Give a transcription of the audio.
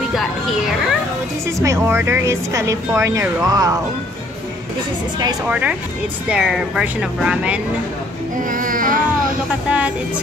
We got here. So this is my order. It's California roll. This is Sky's order. It's their version of ramen. Oh, look at that. It's